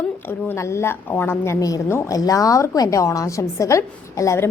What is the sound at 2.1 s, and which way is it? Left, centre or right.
A woman's voice, left.